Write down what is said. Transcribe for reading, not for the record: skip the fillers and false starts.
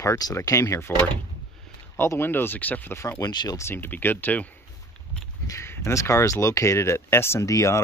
Parts that I came here for. All the windows except for the front windshield seem to be good too. And this car is located at S&D Auto.